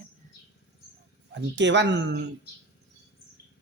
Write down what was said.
อันเกวัน